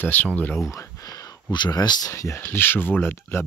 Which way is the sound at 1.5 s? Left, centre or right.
Left.